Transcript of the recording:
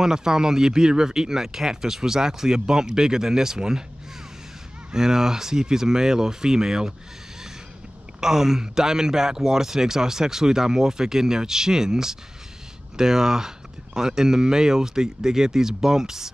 One I found on the Abita River eating that catfish was actually a bump bigger than this one. And see if he's a male or a female. Diamondback watersnakes are sexually dimorphic in their chins. They're in the males, they get these bumps.